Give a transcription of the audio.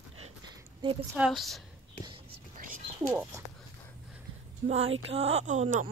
Neighbor's house. It's pretty cool. My car, oh, not.